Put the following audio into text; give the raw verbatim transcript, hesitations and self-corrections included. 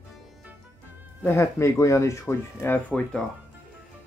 Lehet még olyan is, hogy elfolyt a